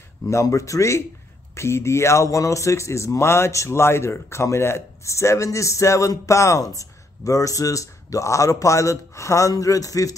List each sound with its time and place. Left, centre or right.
0.3 s speech: left